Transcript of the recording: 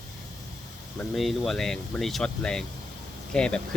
มันไม่รั่วแรงไม่ได้ช็อตแรง แค่แบบ